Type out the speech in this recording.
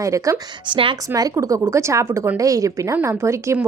இருக்கும். ஸ்நாக்ஸ் மாதிரி கொடுக்க கொடுக்க சாப்பிட்டு கொண்டே இருப்பினும் நான் பொரிக்கும்.